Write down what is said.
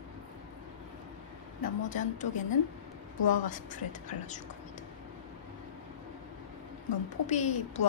나머지 한쪽에는 무화과 스프레드 발라줄 겁니다. 이건 포비 무화과.